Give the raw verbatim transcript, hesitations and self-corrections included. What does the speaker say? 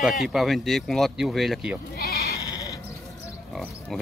Aqui para vender com lote de ovelha aqui, ó. Ó.